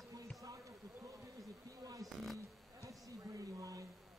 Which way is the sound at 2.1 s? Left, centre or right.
Centre.